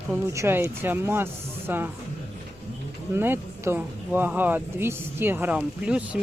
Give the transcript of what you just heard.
Получається, маса нетто, вага 200 грам, плюс.